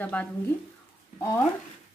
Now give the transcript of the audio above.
दबा दूंगी और।